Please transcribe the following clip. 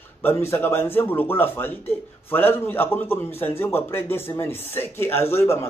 Bamisaka banzembo lokola Fally te. Fally akomi komimisa nzembo après 2 semaines, seke azoyeba.